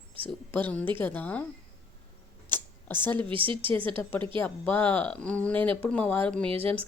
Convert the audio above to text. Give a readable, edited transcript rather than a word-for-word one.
Super ఉంది కదా అసలు. విజిట్ చేసేటప్పటికి అబ్బా, నేను ఎప్పుడు మా వారు మ్యూజియంస్.